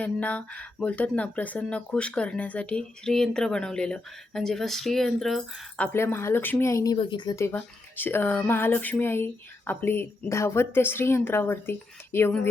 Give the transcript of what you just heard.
त्यांना बोलतात ना, प्रसन्न खुश करण्यासाठी श्रीयंत्र बनवलेलं. आणि जेव्हा श्रीयंत्र आपल्या महालक्ष्मी आईनी बघितलं, तेव्हा महालक्ष्मी आई आपली धावत त्या श्रीयंत्रावरती येऊन.